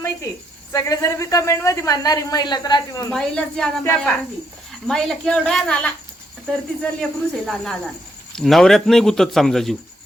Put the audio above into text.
माहिती, सगळे जण बी कमेंट मध्ये म्हणणारी महिलाच राहते म्हणून. महिलाच ज्यादा माया त्या पा. राहते. महिला केवढा झाला तर तिचं लेकरूच आहे लहान. नवऱ्यात नाही गुतत समजा जीव.